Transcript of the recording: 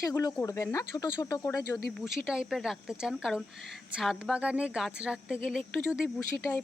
সেগুলো করবেন না। ছোট ছোট করে যদি বুশি টাইপের রাখতে চান, কারণ ছাদ বাগানে গাছ রাখতে গেলে একটু যদি বুশি টাইপ।